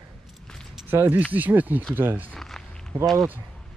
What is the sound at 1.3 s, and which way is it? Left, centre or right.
Speech, right.